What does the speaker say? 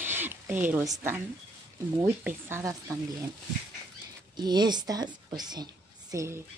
Pero están muy pesadas también. Y estas, pues se.